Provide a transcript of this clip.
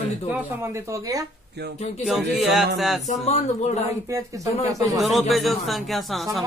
क्यों संबंधित हो गया? क्योंकि एक्स एक्स संबंध बोल रहा है कि पेज की संख्या दोनों पेजों की संख्या।